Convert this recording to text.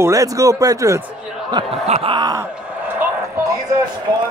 Let's go, Patriots! Dieser Sport.